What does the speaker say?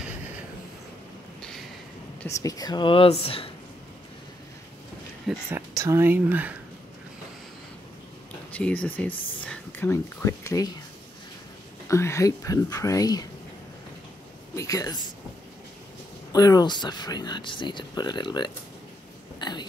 Just because it's that time. Jesus is coming quickly, I hope and pray, because we're all suffering. I just need to put a little bit. There we go.